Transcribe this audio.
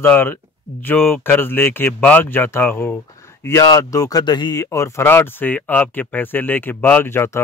जो कर्ज लेके भाग जाता हो या धोखाधड़ी और फ्रॉड से आपके पैसे लेके भाग जाता।